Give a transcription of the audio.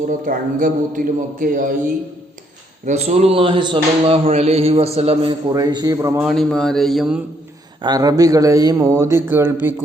സൂറത്ത് അങ്കബൂത്തിലുമൊക്കെയായി റസൂലുള്ളാഹി സ്വല്ലല്ലാഹു അലൈഹി വസല്ലമ ഖുറൈശി പ്രമാണിമാരെയും അറബികളെയും ഓതി കേൾപ്പിക്കുക.